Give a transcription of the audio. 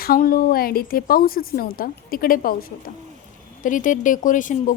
थांबलो अँड इथे पाऊसच नव्हता, तिकडे पाऊस होता. तर इथे डेकोरेशन बघू.